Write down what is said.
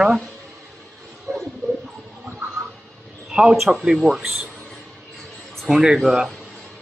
How chocolate works，从这个。